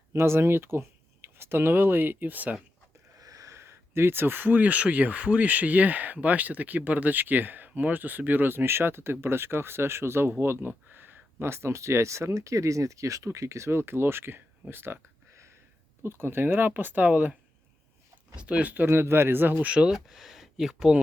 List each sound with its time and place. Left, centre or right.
0.1 s speech: right
3.2 s speech: right
16.0 s speech: right
18.3 s speech: centre
18.9 s speech: right
19.7 s speech: centre